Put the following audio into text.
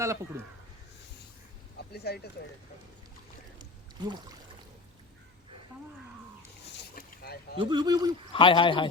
आला पकडून. आपली साईडच. यो बघ. यो बघ, यो बघ, यो बघ. हाय हाय हाय.